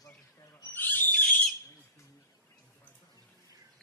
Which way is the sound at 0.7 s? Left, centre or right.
Left.